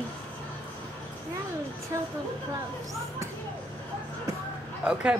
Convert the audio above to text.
Now Cocoa Puffs. Okay.